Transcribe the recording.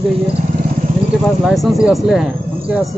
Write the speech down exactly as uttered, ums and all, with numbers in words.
गई है। जिनके पास लाइसेंसी असले हैं उनके।